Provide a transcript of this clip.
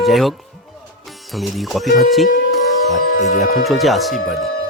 যাই হোক, আমি এদিকে কফি খাচ্ছি। আর এই যে এখন চলছে আশীর্বাদী।